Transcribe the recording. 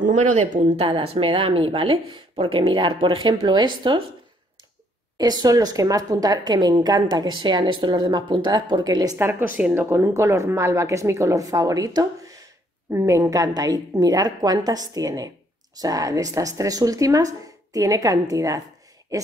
Número de puntadas, me da a mí, ¿vale? Porque mirar, por ejemplo, estos son los que más puntadas, que me encanta que sean estos los de más puntadas, porque el estar cosiendo con un color malva, que es mi color favorito, me encanta. Y mirar cuántas tiene. O sea, de estas tres últimas tiene cantidad.